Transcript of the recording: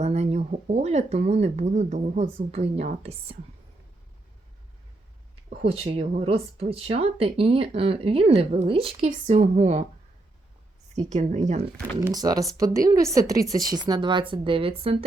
На нього огляд, тому не буду довго зупинятися. Хочу його розпочати, і він невеличкий всього. Скільки я зараз подивлюся, 36 на 29 см.